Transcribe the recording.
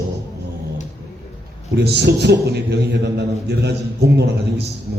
우리가 수도권에 병행해야 된다는 여러 가지 공론화 과정이 있었지만.